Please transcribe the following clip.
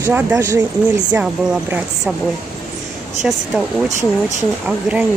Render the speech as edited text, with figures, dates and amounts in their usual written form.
Даже нельзя было брать с собой. Сейчас это очень-очень ограничено.